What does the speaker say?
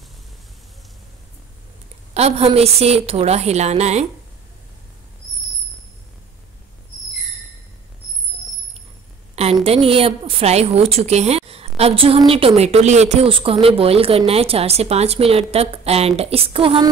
अब हम इसे थोड़ा हिलाना है। एंड then ये अब फ्राई हो चुके हैं। अब जो हमने टोमेटो लिए थे उसको हमें बॉईल करना है 4 से 5 मिनट तक। एंड इसको हम